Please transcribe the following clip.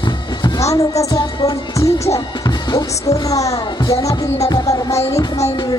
Jan ukasa con chicha, ukskuna yanapirinakapar maynit mayniru.